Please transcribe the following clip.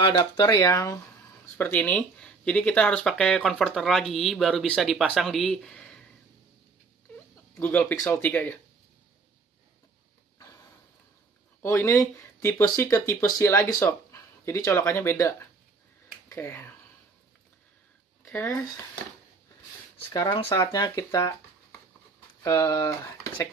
Adapter yang seperti ini. Jadi kita harus pakai converter lagi baru bisa dipasang di Google Pixel 3 ya. Oh, ini tipe C ke tipe C lagi sob. Jadi colokannya beda. Oke. Oke. Sekarang saatnya kita cek.